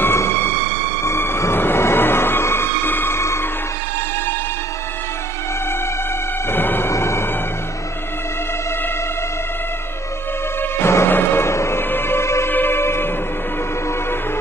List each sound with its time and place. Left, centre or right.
0.0 s train: left
6.5 s music: left
6.9 s music: left
10.6 s music: left
12.4 s music: left